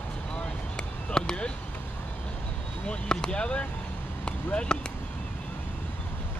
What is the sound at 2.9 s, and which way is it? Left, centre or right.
Speech, left.